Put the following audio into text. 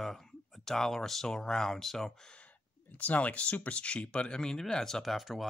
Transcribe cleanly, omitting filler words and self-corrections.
a dollar or so a round. So it's not like super cheap, but I mean, it adds up after a while.